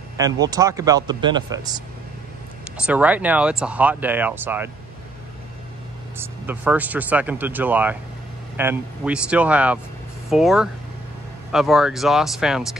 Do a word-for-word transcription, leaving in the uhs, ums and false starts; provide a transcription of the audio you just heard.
And we'll talk about the benefits. So right now it's a hot day outside. It's the first or second of July, and we still have four of our exhaust fans.